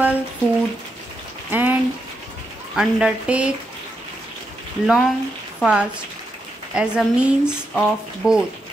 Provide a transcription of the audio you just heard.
Food and undertake long fast as a means of both.